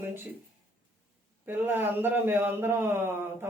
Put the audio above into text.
నుంచి పిల్ల అందరం మేమందరం.